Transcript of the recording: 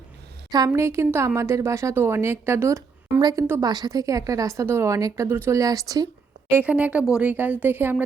সামনেই কিন্তু আমাদের বাসা, তো অনেকটা দূর। আমরা কিন্তু বাসা থেকে একটা রাস্তা ধরে অনেকটা দূর চলে আসছি। এখানে একটা বড়ই গাছ দেখে আমরা।